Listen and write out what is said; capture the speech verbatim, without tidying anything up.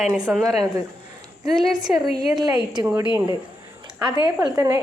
Mechanism എന്ന് പറയുന്നത്. ഇതിലൊരു ചെറിയൊരു ലൈറ്റും കൂടിയുണ്ട്. അതേപോലെ തന്നെ.